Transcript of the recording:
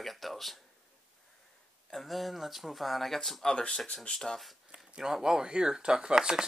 I got those. And then let's move on. I got some other 6-inch stuff. You know what? While we're here, talk about 6